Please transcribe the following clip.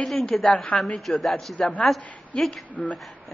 اینکه در همه جا در چیزم هست یک.